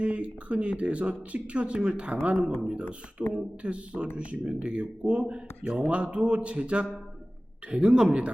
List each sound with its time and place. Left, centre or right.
0.0 s speech: right